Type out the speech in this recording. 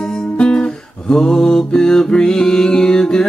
I hope it'll bring you good.